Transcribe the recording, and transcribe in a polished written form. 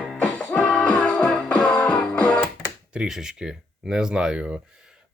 Трішечки, не знаю.